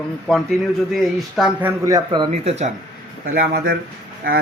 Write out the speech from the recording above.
Continue যদি এই stand ফ্যানগুলি আপনারা নিতে চান তাহলে আমাদের।